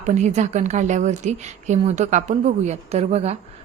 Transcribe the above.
आपण हे झाकण काढल्यावरती हे मोदक आपण बघूयात. तर बघा.